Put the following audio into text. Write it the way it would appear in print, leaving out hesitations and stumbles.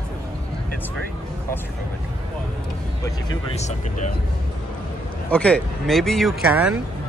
It's very claustrophobic. Like you feel very sunken down. Okay, maybe you can.